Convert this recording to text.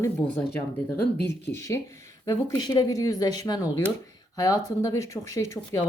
Bozacağım dediğin bir kişi ve bu kişiyle bir yüzleşmen oluyor. Hayatında birçok şey çok yavaş.